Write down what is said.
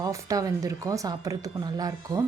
சாஃப்டாக வெந்திருக்கும், சாப்பிட்றதுக்கும் நல்லாயிருக்கும்.